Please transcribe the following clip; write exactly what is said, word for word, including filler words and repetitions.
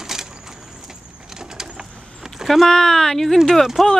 Come on, you can do it. Pull